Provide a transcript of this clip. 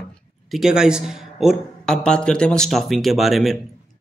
ठीक है गाइस। और अब बात करते हैं अपन स्टाफिंग के बारे में।